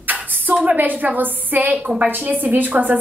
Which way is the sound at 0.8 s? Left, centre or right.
Right.